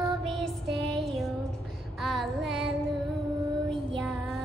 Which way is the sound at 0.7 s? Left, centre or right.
Centre.